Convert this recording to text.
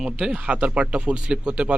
মধ্যে হাতার পার্টটা ফুল স্লিভ করতে পারবেন।